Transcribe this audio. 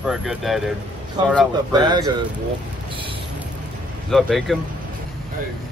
For a good day, dude. Start out with a bag of. Is that bacon? Hey.